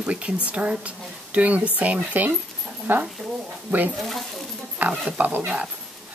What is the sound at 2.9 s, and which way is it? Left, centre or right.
Speech, right.